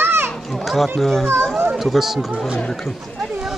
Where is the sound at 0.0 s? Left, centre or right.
Right.